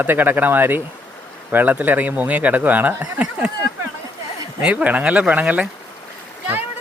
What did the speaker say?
കിടക്കണ മാതിരി വെള്ളത്തിലിറങ്ങി മുങ്ങി കിടക്കുവാണ്. നീ പിണങ്ങല്ലേ പിണങ്ങല്ലേ.